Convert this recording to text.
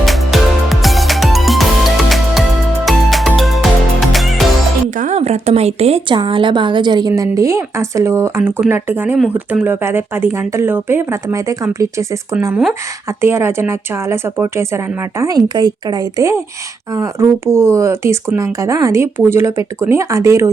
ఇంకా వ్రతం అయితే చాలా బాగా జరిగిందండి. అసలు అనుకున్నట్టుగానే ముహూర్తం లోపే, అదే 10 గంటల లోపే వ్రతం అయితే కంప్లీట్ చేసేసుకున్నాము. అత్తయ్య రాజా నాకు చాలా సపోర్ట్ చేశారనమాట. ఇంకా ఇక్కడైతే రూపు తీసుకున్నాం కదా, అది పూజలో పెట్టుకుని అదే రోజు.